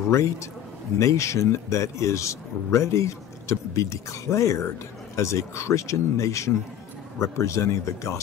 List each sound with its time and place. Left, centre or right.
0.1 s speech: left